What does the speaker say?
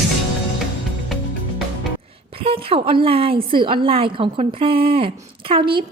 แพร่ข่าวออนไลน์ สื่อออนไลน์ของคนแพร่ข่าวนี้